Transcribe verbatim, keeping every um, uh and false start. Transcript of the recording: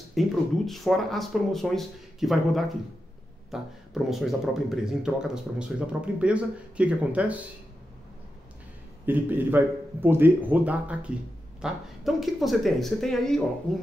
Em produtos, fora as promoções que vai rodar aqui. Tá? Promoções da própria empresa. Em troca das promoções da própria empresa, o que que acontece? Ele, ele vai poder rodar aqui. Tá? Então o que que você tem aí? Você tem aí, ó, um